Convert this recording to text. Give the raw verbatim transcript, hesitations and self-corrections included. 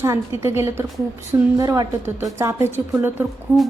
छान. तिथं गेलं तर खूप सुंदर वाटत होतं. चाफ्याची फुलं तर खूप.